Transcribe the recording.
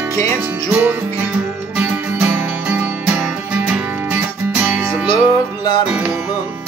Can't enjoy the view. 'Cause I love a lot of woman.